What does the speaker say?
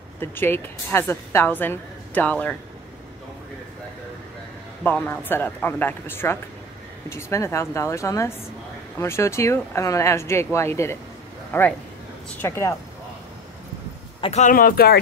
The Jake has a $1,000 ball mount setup on the back of his truck. Would you spend $1,000 on this? I'm going to show it to you, and I'm going to ask Jake why he did it. All right, let's check it out. I caught him off guard.